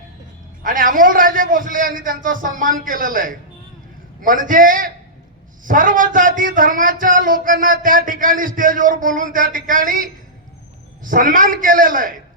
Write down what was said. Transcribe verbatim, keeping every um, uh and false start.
आणि अमोलराजे भोसले यांनी त्यांचा सन्मान केलेला आहे. म्हणजे सर्व जाती धर्माच्या लोकांना त्या ठिकाणी स्टेजवर बोलून त्या ठिकाणी सन्मान केलेला आहे.